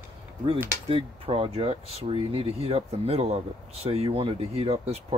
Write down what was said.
Really big projects where you need to heat up the middle of it. Say you wanted to heat up this part.